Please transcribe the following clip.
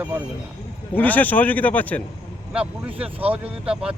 পারবে না। পুলিশের সহযোগিতা পাচ্ছেন? না, পুলিশের সহযোগিতা পাচ্ছি।